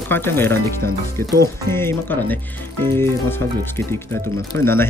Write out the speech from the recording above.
母ちゃんが選んできたんですけど、今からね、まあ、作業つけていきたいと思います。これ。